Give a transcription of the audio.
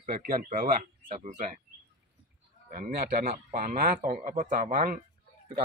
Bagian bawah sahabat bonsai. Dan ini ada anak panah atau apa cawang. Itu.